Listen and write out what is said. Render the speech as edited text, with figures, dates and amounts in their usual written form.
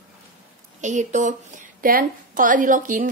Kayak gitu. Dan kalau di login.